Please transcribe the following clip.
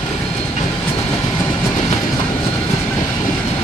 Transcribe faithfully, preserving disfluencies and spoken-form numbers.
(no speech)